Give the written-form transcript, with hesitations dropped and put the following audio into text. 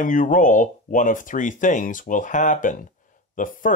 You roll, one of three things will happen. The